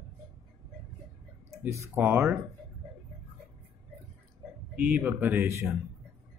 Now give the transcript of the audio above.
Is called evaporation.